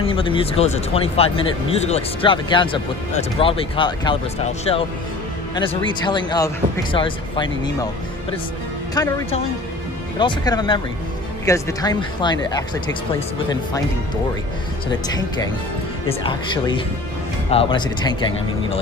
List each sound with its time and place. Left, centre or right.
0.0 s speech: centre
8.9 s speech: centre
14.9 s speech: centre